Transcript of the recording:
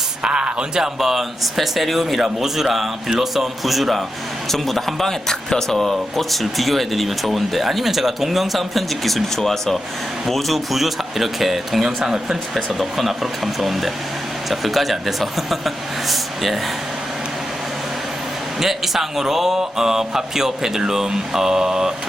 아, 언제 한번 스페세리움이랑 모주랑 빌로섬 부주랑 전부 다 한 방에 탁 펴서 꽃을 비교해드리면 좋은데, 아니면 제가 동영상 편집 기술이 좋아서 모주, 부주 이렇게 동영상을 편집해서 넣거나 그렇게 하면 좋은데, 자, 그까지 안 돼서. 예. 네, 이상으로 파피오페들룸.